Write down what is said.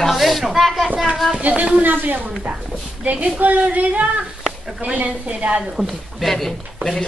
Moderno. Yo tengo una pregunta. ¿De qué color era el encerado? Verde. Verde.